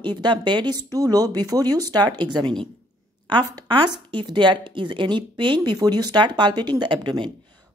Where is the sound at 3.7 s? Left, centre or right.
Right.